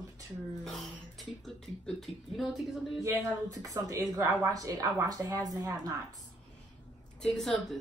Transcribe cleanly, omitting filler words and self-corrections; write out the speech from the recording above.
Tika, Tika, Tika. You know what Tika something is? Yeah, I know what Tika something is, girl. I watched it. I watched the haves and the have-nots. Tika something.